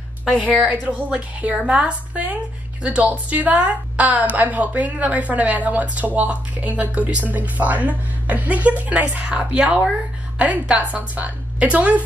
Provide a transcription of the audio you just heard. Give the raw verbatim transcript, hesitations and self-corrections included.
My hair, I did a whole like hair mask thing because adults do that. Um, I'm hoping that my friend Amanda wants to walk and like go do something fun. I'm thinking like a nice happy hour. I think that sounds fun. It's only